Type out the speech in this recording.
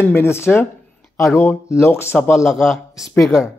Minister aro Lok Sabha laga Speaker.